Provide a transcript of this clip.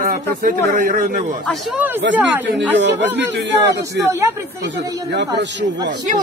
Представитель районной власти. А с чего вы взяли? Возьмите у нее, А с чего вы возьмите у нее ответ. взяли, что я представитель районной власти? Я прошу вас.